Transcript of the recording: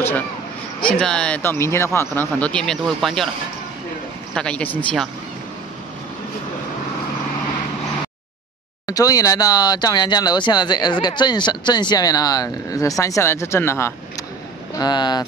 车。现在到明天的话，可能很多店面都会关掉了，大概一个星期啊。终于来到丈母娘家楼下的这个镇下面了啊，这个山下的这镇了哈。